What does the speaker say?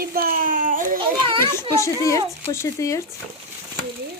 Dur, şu poşeti yırt. Poşeti yırt.